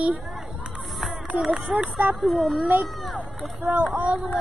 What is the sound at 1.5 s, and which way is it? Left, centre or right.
Speech, right.